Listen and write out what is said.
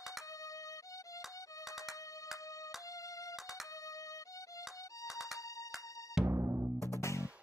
(no speech)